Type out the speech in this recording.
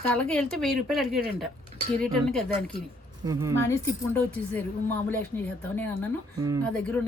తలకి వెళ్తే 1000 రూపాయలు అడిగాడంట కిరీటానికి దానికి. మానేసి తిప్పుకుంటూ వచ్చేసారు. మామూలు యాక్షన్ చేస్తాం నేను అన్నాను. నా దగ్గర.